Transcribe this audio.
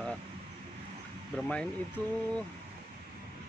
Bermain itu.